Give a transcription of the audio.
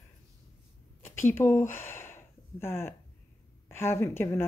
The people that haven't given